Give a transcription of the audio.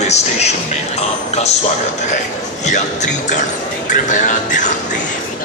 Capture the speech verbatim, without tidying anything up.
Station में आपका स्वागत है। यात्रीगण कृपया ध्यान दें।